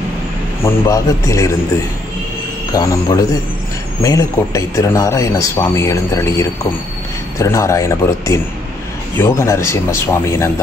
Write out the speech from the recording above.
முன்பாகத்திலிருந்து காணும் பொழுது மேலக்கோட்டை திருநாராயண சுவாமி எழுந்தருளியிருக்கும் திருநாராயணபுரத்தின் யோக நரசிம்ம சுவாமியின் அந்த